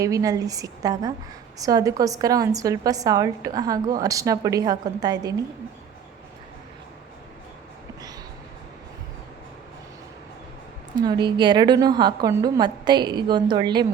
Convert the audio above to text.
ಗ್ರೇವಿನಲ್ಲಿ ಸಿಕ್ಕಿದಾಗ. ಸೊ ಅದಕ್ಕೋಸ್ಕರ ಒಂದು ಸ್ವಲ್ಪ ಸಾಲ್ಟ್ ಹಾಗೂ ಅರಿಶಿನ ಪುಡಿ ಹಾಕ್ಕೊತಾ ಇದ್ದೀನಿ. ನೋಡಿ, ಈಗ ಎರಡೂ ಹಾಕ್ಕೊಂಡು ಮತ್ತೆ ಈಗ ಒಂದು ಒಳ್ಳೆ.